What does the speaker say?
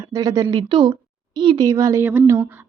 ದಡದಲ್ಲಿದ್ದು, ಈ ದೇವಾಲಯವನ್ನು.